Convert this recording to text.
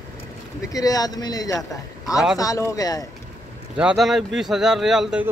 लेकिन ये आदमी नहीं जाता है, 8 साल हो गया है। ज़्यादा नहीं, 20,000 रियाल दे दो।